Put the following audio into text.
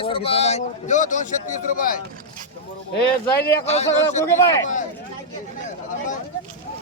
रुपये जो 230 रुपये. ए जाईल सगळं गुगे बाय.